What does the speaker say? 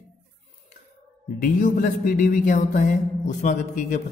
dU plus PdV क्या होता है? ऊष्मागतिकी के।